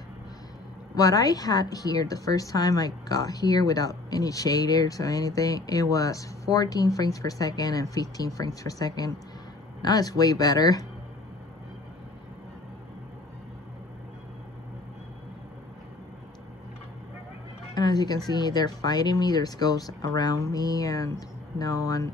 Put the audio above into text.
What I had here the first time I got here without any shaders or anything, it was 14 frames per second and 15 frames per second. Now it's way better. And as you can see, they're fighting me. There's ghosts around me and no one.